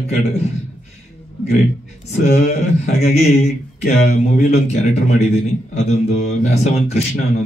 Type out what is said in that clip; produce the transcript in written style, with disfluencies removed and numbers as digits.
Great. So ಹಾಗಾಗಿ ಮೂವಿಲಿ ಒಂದು character ಮಾಡಿದ್ದೀನಿ, ಅದೊಂದು ವ್ಯಾಸವನ್ ಕೃಷ್ಣ ಅನ್ನೋ.